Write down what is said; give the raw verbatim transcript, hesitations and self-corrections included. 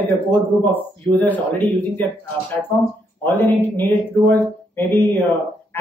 The core group of users already using their uh, platform. All they need, needed to do was maybe uh,